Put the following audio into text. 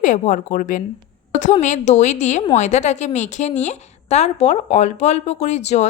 ব্যবহার করবেন। প্রথমে দই দিয়ে ময়দাটাকে মেখে নিয়ে তারপর অল্প অল্প করে জল।